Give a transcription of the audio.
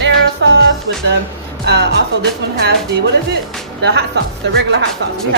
Sauce with the, also this one has the, what is it? The hot sauce, the regular hot sauce. We